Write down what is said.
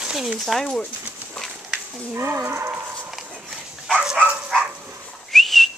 Yes, I would. Warm.